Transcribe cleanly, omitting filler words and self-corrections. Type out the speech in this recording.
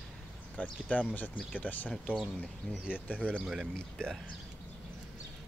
Kaikki tämmöiset, mitkä tässä nyt on, niin niihin ette hölmöile mitään.